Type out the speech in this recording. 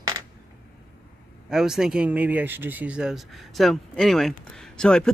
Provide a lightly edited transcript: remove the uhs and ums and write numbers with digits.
I was thinking maybe I should just use those. So anyway, so I put